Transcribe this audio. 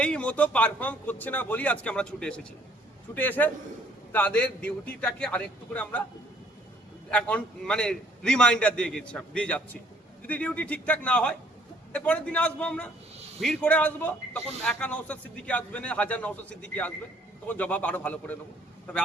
এই মতো পারফর্ম করছে না বলি আজকে আমরা ছুটে এসেছি। ছুটে এসে তাদের ডিউটিটাকে আরেকটু করে আমরা এখন মানে রিমাইন্ডার দিয়ে যাচ্ছি। যদি ডিউটি ঠিকঠাক না হয়, পরের দিন আসবো আমরা, ভিড় করে আসবো, তখন একা নওশাদ সিদ্দিকী আসবে না, হাজার নওশাদ সিদ্দিকী আসবে, তখন জবাব আরো ভালো করে নেবো। তবে।